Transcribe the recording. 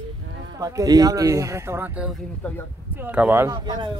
¿Para qué diablo en el restaurante de si no está abierto? Cabal.